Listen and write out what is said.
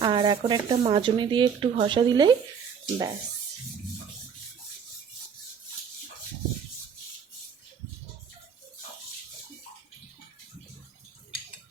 আর এখন একটা মাজনি দিয়ে একটু ঘষা দিলেই ব্যাস।